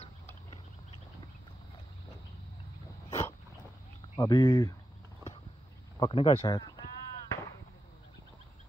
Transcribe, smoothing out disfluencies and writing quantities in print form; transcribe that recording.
अभी पकने का है शायद।